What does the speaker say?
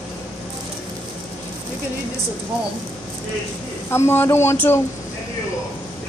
You can eat this at home. I don't want to.